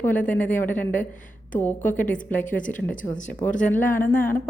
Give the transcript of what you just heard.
പോലെ തന്നെ അവിടെ രണ്ട് തോക്കൊക്കെ ഡിസ്പ്ലേക്ക് വെച്ചിട്ടുണ്ട്. ചോദിച്ചപ്പോൾ ഒറിജിനലാണെന്നാണ്.